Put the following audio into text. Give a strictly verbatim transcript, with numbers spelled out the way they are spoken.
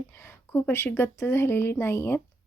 खूप अशी गच्च झालेली नाही आहेत.